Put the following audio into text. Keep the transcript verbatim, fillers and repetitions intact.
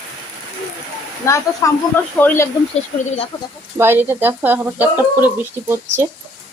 না তো সম্পূর্ণ শরীর একদম শেষ করে দেবে। দেখো দেখো বাইরেটা দেখো, এখনো ট্যাপ ট্যাপ করে বৃষ্টি পড়ছে।